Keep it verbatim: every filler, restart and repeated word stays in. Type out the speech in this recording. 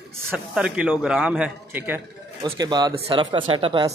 सत्तर किलोग्राम है, ठीक है। उसके बाद सर्फ का सेटअप है।